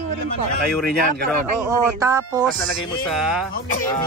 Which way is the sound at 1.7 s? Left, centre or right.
Centre.